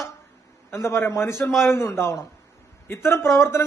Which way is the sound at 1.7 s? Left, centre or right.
Left.